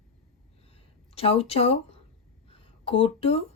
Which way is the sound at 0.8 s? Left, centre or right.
Centre.